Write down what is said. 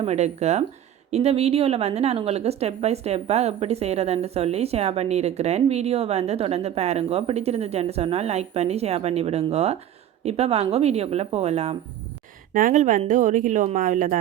எடுக்கும். இந்த வீடியோவில் வந்து நான் உங்களுக்கு ஸ்டெப் பை ஸ்டெப்பாக எப்படி செய்கிறதுன்னு சொல்லி ஷேர் பண்ணியிருக்கிறேன். வீடியோ வந்து தொடர்ந்து பாருங்கோ. பிடிச்சிருந்துச்சுன்னு சொன்னால் லைக் பண்ணி ஷேர் பண்ணி விடுங்கோ. இப்போ வாங்கோ வீடியோக்குள்ளே போகலாம். நாங்கள் வந்து 1 கிலோ மாவில் தான்.